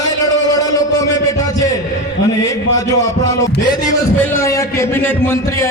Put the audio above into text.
લડવા વાળા લોકો અમે બેઠા છે અને એક બાજુ આપણા લોકો. 2 દિવસ પહેલા અહીંયા કેબિનેટ મંત્રી.